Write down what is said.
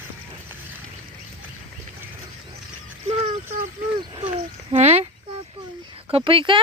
Kapoy ko. Ha? Kapoy. Kapoy ka?